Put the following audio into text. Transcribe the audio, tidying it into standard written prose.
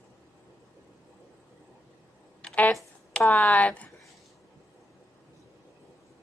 F5.